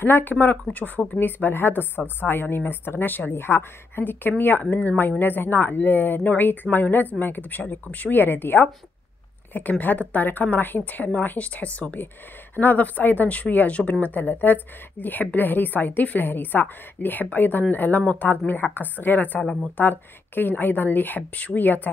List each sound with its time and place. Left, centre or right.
0.0 s a woman's voice: left